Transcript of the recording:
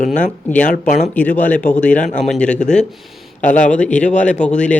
சொன்னால் யாழ்ப்பாணம் இருபாலை பகுதியிலான் அமைஞ்சிருக்குது. அதாவது இருபாலை பகுதியில்.